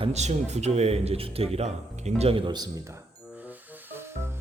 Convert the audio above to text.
단층 구조의 이제 주택이라 굉장히 넓습니다.